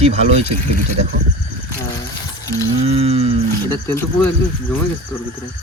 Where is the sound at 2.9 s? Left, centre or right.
Centre.